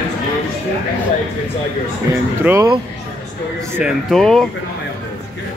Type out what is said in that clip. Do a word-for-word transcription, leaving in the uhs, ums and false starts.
Entrou, sentou.